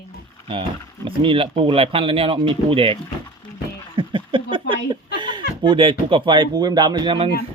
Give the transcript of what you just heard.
มันจะมีละปูหลายพันธุ์แล้วเนี่ยเนาะมีปูแดก ปูแดงปูกับไฟ ปูแดกปูกับไฟปูดำอะไรเนี่ยมัน